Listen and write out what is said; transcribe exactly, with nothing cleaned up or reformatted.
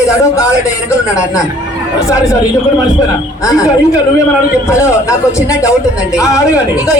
అడుగు కావాలంటే వెనుకలు ఉన్నాడు అన్న. సారీ సారీ, ఇది ఒకటి మర్చిపోయినా. ఆ. ఇంకా ఇంకా నువ్వేమన్నా అడుగు చెప్తా. హలో, నాకు చిన్న డౌట్ ఉందండి. ఆ, అడగండి. ఇగో.